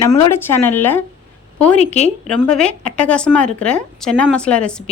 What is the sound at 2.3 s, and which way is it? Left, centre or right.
Speech, centre.